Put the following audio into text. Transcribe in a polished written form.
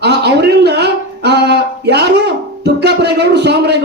ಅವರಿಂದ ಯಾರು ತುಕ್ಕಪ್ರಾಯಗೌಡರು, ಸ್ವಾಮರಾಯ.